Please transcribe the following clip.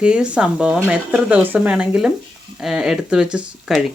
ഈ സംഭവം എത്ര ദിവസം വേണമെങ്കിലും എടുത്തു വെച്ച് കഴിക്കാം.